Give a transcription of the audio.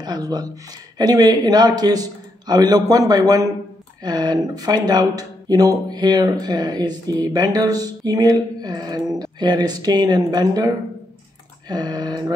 as well. Anyway, in our case, I will look one by one and find out, you know, here is the Bender's email, and here is Stain and Bender, and